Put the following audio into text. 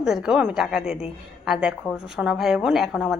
ওদেরকেও আমি টাকা দিয়ে দিই। আর দেখো সোনা ভাই বোন, এখন আমাদের।